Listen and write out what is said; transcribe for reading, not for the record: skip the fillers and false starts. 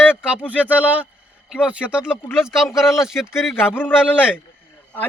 कापूस वेचायला किंवा शेतातलं कुठलंच काम करायला शेतकरी घाबरून राहिलेला आहे. आणि